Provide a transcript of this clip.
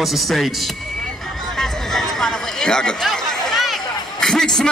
The stage. Ja, gut. Quick.